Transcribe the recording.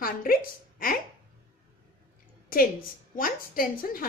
Hundreds and tens. Ones, tens and